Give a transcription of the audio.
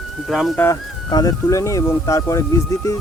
ড্রামটা কাঁধে তুলে নিই এবং তারপরে বীজ দিতে।